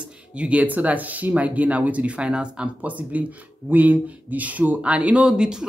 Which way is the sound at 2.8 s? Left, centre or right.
Right.